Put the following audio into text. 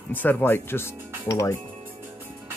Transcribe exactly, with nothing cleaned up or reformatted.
Instead of like just, or like.